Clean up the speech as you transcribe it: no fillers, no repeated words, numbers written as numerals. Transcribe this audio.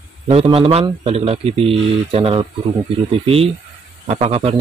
Halo teman-teman, balik lagi di channel Burung Biru TV. Apa kabarnya?